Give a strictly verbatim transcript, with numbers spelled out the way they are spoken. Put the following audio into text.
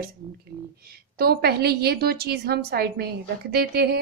के लिए। तो पहले ये दो चीज़ हम साइड में रख देते हैं।